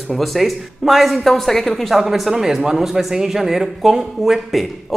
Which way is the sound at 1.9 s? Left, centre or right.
Centre.